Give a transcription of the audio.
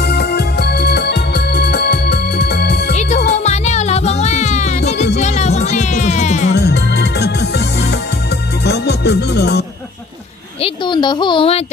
Ib tug hu mas nej ua lawv voos, nej twb tsis ua lawv voos li. Ib tug ntawd hu mas.